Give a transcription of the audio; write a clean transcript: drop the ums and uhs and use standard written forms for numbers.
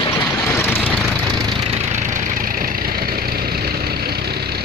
(no speech)